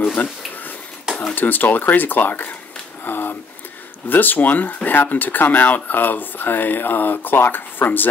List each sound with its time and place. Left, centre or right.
0.2 s speech: left
3.1 s a sound: left
4.1 s speech: left